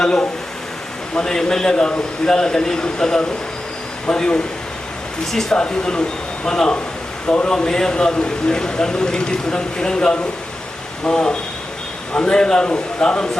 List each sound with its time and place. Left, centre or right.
1.1 s speech: centre
5.2 s speech: centre
5.5 s speech: centre